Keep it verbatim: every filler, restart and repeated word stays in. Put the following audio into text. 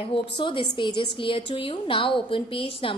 I hope so this page is clear to you. Now open page number.